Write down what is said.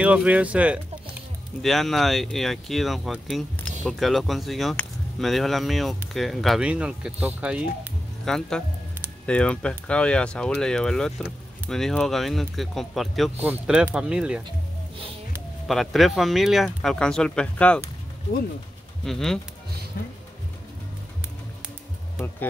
Amigo, fíjese, Diana y aquí don Joaquín, porque él lo consiguió. Me dijo el amigo que Gavino, el que toca allí, canta, le llevó un pescado y a Saúl le llevó el otro. Me dijo Gavino que compartió con tres familias. Para tres familias alcanzó el pescado. Uno. Porque